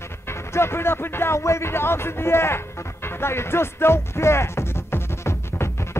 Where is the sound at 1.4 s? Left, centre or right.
Left.